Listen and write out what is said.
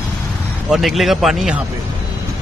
और निकलेगा पानी यहाँ पे।